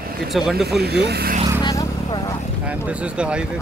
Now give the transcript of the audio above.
It's a wonderful view, and this is the highway.